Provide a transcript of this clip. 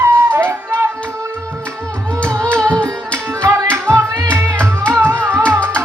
করে মনে।